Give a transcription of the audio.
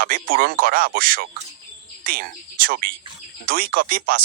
পূরণ করা আবশ্যক। 3. ছবি। 2 কপি।